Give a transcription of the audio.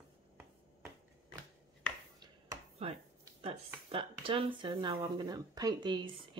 Right, that's that done. So now I'm going to paint these.